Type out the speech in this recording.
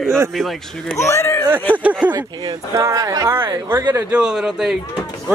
Be like sugar daddy. My pants. All right, we're gonna do a little thing.